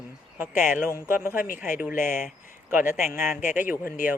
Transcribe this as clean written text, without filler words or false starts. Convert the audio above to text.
พอแก่ลงก็ไม่ค่อยมีใครดูแล ก่อนจะแต่งงานแกก็อยู่คนเดียว